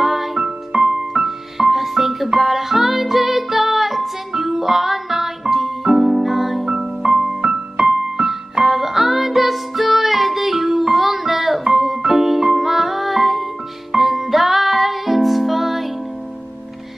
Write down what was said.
I think about 100 thoughts and you are 99. I've understood that you will never be mine, and that's fine.